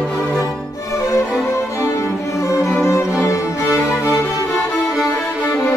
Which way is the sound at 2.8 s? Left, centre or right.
Left.